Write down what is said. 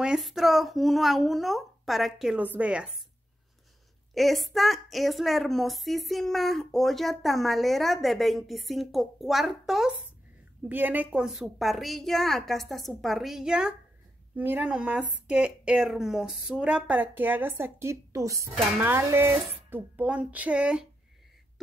Muestro uno a uno para que los veas. Esta es la hermosísima olla tamalera de 25 cuartos. Viene con su parrilla. Acá está su parrilla. Mira nomás qué hermosura para que hagas aquí tus tamales, tu ponche.